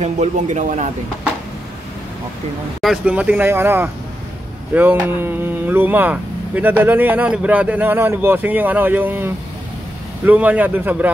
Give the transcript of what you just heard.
Assemble po ang ginawa natin. Okay na. Guys, dumating na yung ano, yung luma. Pinadala ni ano ni brother, ano ni bossing yung ano, yung luma niya dun sa brother.